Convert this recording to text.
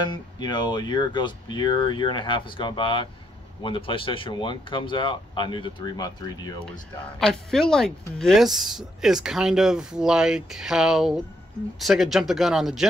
You know, a year and a half has gone by. When the PlayStation 1 comes out, I knew that my 3DO was dying. I feel like this is kind of like how Sega jumped the gun on the